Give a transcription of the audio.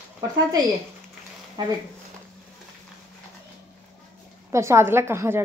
प्रसाद चाहिए? हाँ बेटा। प्रसाद ला कहाँ जा।